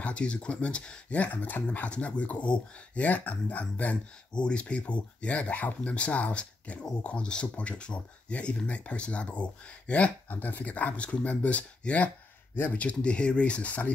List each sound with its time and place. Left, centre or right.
0.0 s speech: left
4.3 s speech: centre